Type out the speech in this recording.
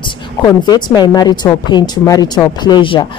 Convert my marital pain to marital pleasure.